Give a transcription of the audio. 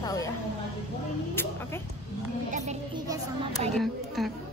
Tahu ya. Oke. Kita bertiga sama Tak tak.